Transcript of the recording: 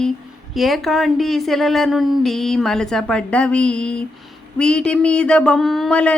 ఏకాండి శిలల నుండి మలచబడ్డవి. వీటి మీద బొమ్మల.